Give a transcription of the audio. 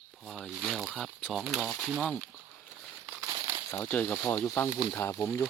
พออีกแล้วครับสองดอกพี่น้อง สาวเจยกับพ่ออยู่ฟังพุ่นถาผมอยู่